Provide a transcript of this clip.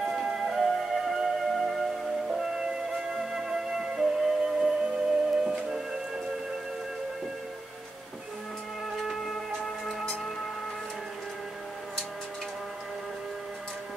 (no speech)